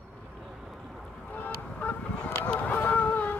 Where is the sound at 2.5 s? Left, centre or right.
Left.